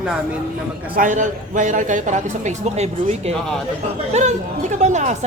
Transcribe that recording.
Namin na magkasama. Viral, viral kayo parati sa Facebook every week eh. Oo, totoo. Pero hindi ka ba naasar?